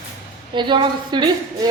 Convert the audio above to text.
এই যে আমাদের সিঁড়ি, এই।